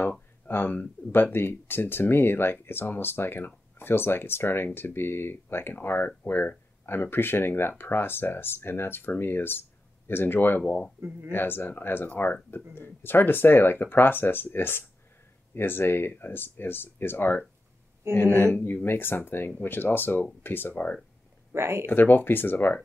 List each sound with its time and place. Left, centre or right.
0.5 s speech: left
11.0 s speech: right
11.3 s speech: left
21.5 s speech: right
21.8 s speech: left